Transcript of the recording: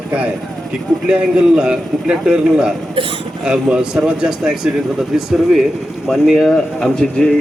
काय की कुठल्या अँगलला, कुठल्या टर्नला सर्वात जास्त ॲक्सिडेंट होतात, हे सर्वे माननीय आमचे जे.